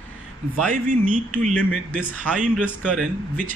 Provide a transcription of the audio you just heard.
Why we need to limit this high inrush current which